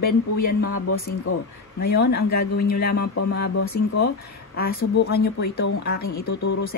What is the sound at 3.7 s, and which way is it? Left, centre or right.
Speech, left.